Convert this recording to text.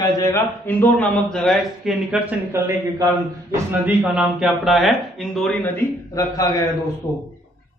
जाएगा। इंदौर नामक जगह के निकट से निकलने के कारण इस नदी का नाम क्या पड़ा है? इंदौरी नदी रखा गया है दोस्तों।